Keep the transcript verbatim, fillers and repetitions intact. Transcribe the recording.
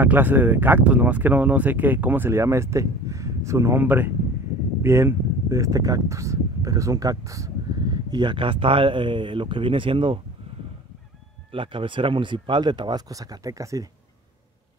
Clase de cactus, nomás que no, no sé qué, cómo se le llama este, su nombre bien de este cactus, pero es un cactus. Y acá está eh, lo que viene siendo la cabecera municipal de Tabasco, Zacatecas, ¿sí?